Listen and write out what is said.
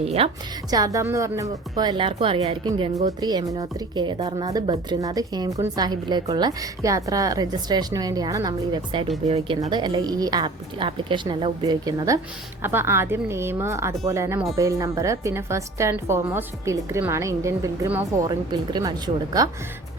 ചെയ്യുക. ചാർധാം എന്ന് പറഞ്ഞപ്പോൾ എല്ലാവർക്കും അറിയാമായിരിക്കും. ഗംഗോത്രി, യമുനോത്രി, കേദാർനാഥ്, ബദ്രിനാഥ്, ഹേംകുണ്ട് സാഹിബിലേക്കുള്ള യാത്ര രജിസ്ട്രേഷന് വേണ്ടിയാണ് നമ്മൾ ഈ വെബ്സൈറ്റ് ഉപയോഗിക്കുന്നത്, അല്ലെങ്കിൽ ഈ ആപ്ലിക്കേഷൻ എല്ലാം ഉപയോഗിക്കുന്നത്. അപ്പോൾ ആദ്യം നെയിം, അതുപോലെ തന്നെ മൊബൈൽ നമ്പർ, പിന്നെ first and foremost പിൽഗ്രിമാണ്, Indian pilgrim or foreign pilgrim അടിച്ചു കൊടുക്കുക.